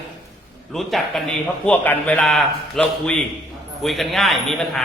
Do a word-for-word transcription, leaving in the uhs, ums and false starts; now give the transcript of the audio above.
รู้จักกันดีพักพวกกันเวลาเราคุยคุยกันง่ายมีปัญหา